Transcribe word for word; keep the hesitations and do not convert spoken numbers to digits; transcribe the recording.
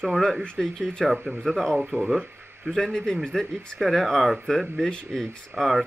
Sonra üç ile ikiyi çarptığımızda da altı olur. Düzenlediğimizde x kare artı beş x artı